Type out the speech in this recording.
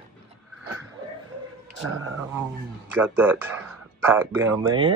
Got that pack down there.